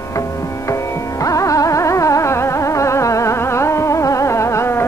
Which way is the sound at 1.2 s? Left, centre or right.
Left.